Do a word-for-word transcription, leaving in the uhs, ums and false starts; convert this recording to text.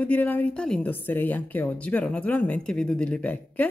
Devo dire la verità, li indosserei anche oggi, però naturalmente vedo delle pecche.